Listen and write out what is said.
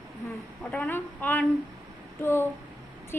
হ্যাঁ, ওটা বানাও। 1 2 3।